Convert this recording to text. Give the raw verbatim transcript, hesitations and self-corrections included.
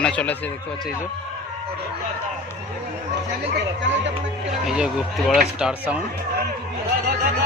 চলে এসেছে, দেখতে পাচ্ছি। এই যে এই যে গুপ্তিপাড়া স্টার সাউন্ড।